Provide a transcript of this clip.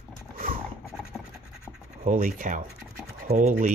Holy cow. Holy